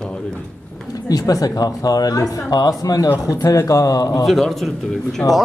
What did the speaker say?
Ինչպես եք հաղթահարելու։ Ասում են խութերը կա։ Ձեր հարցերը տվեք, ինչ։